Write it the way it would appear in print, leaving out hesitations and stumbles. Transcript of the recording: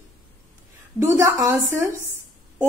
Do the answers